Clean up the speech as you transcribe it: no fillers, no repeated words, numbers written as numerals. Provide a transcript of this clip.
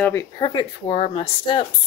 That'll be perfect for my steps.